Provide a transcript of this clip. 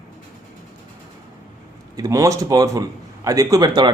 ఇది most powerful. అది ఎక్కువ పెడతాడు.